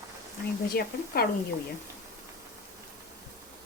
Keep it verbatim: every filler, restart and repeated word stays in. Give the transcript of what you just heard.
आणि भजी आपण काढून घेऊया.